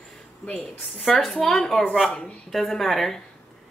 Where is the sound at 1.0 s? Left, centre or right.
Centre.